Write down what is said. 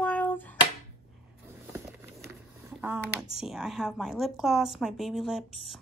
Wild. Let's see, I have my lip gloss, my baby lips.